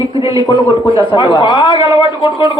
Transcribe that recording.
దిక్కు దిల్లి కొన్ని కొట్టుకుని చేస్తాను. మాకు బాగా అలవాటు కొట్టుకొని.